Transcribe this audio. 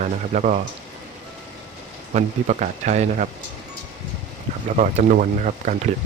นะครับ แล้วก็ วันที่ประกาศใช้นะครับ ครับแล้วก็จำนวนนะครับการผลิต